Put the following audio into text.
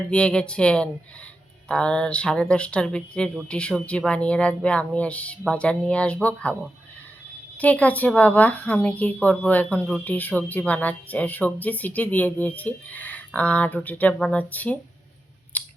দিয়ে গেছেন, তার 10:30টার ভিতরে রুটি সবজি বানিয়ে রাখবে, আমি বাজার নিয়ে আসবো, খাবো। ঠিক আছে বাবা, আমি কি করব এখন, রুটি সবজি বানাচ্ছি, সবজি সিটি দিয়ে দিয়েছি আর রুটিটা বানাচ্ছি।